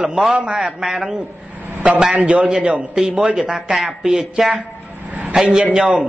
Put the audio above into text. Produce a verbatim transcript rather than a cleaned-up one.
ល្មមហើយអាត្មាហ្នឹងក៏បានយល់ញាតិញោម។ ទីមួយគេថាការពារចាស់ ហើយញាតិញោម។